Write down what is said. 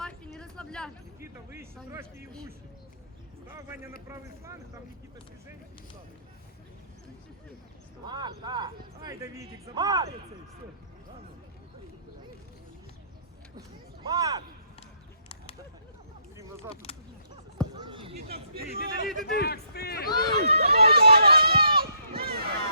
Не расслабляй. Нікіта вище, трошки і вище. Став Ваня на правий фланг, там Нікіта свіженький. Марта! Ай, Давідік, забиває це, і все. Марк! Іди, іди, Давід, іди! Макс, ти!